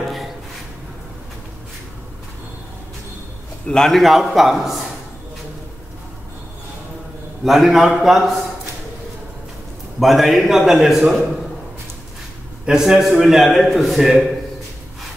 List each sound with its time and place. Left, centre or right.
3.6 s a man's voice: centre
7.4 s a man's voice: centre
9.9 s a man's voice: centre
12.6 s a man's voice: centre